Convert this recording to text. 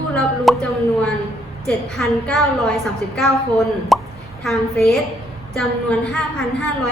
ผู้รับรู้จำนวน 7,939 คน ทางเฟซจำนวน